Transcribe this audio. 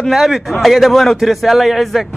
Abid ayaad abwaanow tirisay, Allah yacizak.